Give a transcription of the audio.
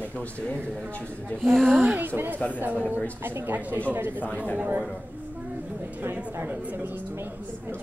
It goes to int and then it chooses a different. Yeah. So it's got to have like a very specific I think actually started this orientation to find that before corridor. The time started, so we may.